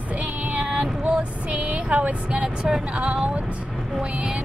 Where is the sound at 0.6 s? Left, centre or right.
Right.